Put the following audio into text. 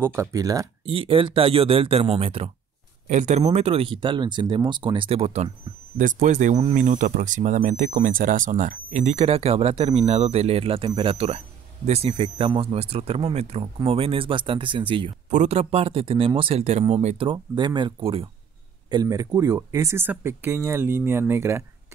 Capilar y el tallo del termómetro. El termómetro digital lo encendemos con este botón. Después de un minuto aproximadamente comenzará a sonar. Indicará que habrá terminado de leer la temperatura. Desinfectamos nuestro termómetro. Como ven, es bastante sencillo. Por otra parte, tenemos el termómetro de mercurio. El mercurio es esa pequeña línea negra.